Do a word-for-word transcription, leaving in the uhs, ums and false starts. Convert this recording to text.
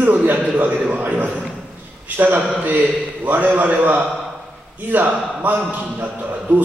ーロでやってるわけではありません。したがって我々はいざ満期になったらどう